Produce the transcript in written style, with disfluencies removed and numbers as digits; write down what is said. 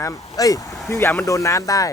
ำเอ้ยทุกอย่างมันโดนน้ำได้